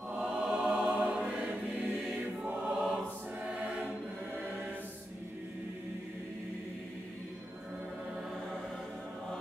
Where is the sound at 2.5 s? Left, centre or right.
Right.